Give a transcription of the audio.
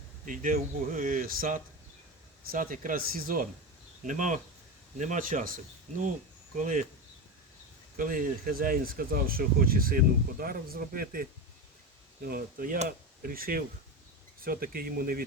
Йде у сад. Сад якраз сезон. Нема часу. Ну, коли хазяїн сказав, що хоче сину подарок зробити, то я вирішив все-таки йому не.